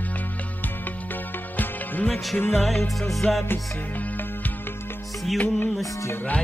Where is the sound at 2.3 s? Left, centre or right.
Left.